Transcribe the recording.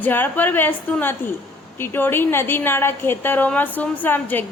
ઝાડ પર બેસતું નથી. ટીટોડી નદી, નાળા, ખેતરોમાં સુમસામ જગ્યા.